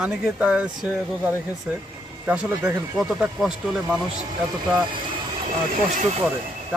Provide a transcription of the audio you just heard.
পানি খেয়ে সে রোজা রেখেছে। তা আসলে দেখেন কতটা কষ্ট হলে মানুষ এতটা কষ্ট করে।